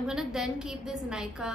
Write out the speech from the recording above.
I'm gonna then keep this Nykaa